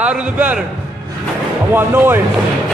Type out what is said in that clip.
Louder the better. I want noise.